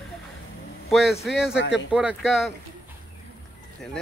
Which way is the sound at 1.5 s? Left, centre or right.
Left.